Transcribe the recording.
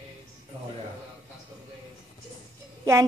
Oh, yeah. Yeah.